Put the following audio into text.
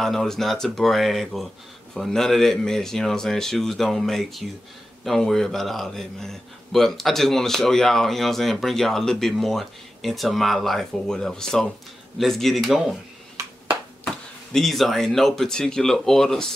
I know it's not to brag or for none of that mess, you know what I'm saying? Shoes don't make you. Don't worry about all that, man. But I just want to show y'all, you know what I'm saying, bring y'all a little bit more into my life or whatever. So let's get it going. These are in no particular order.